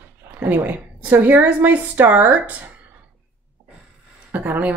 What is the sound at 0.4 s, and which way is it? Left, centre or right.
Speech, right.